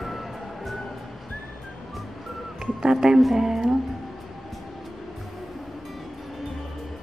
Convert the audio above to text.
Kita tempel.